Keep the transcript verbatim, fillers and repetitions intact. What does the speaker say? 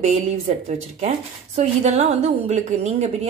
பே leaves எடுத்து வச்சுருக்கேன். So இதெல்லாம் வந்து உங்களுக்கு நீங்கள் பிரியாணி.